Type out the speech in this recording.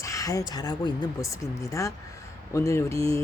잘 자라고 있는 모습입니다. 오늘 우리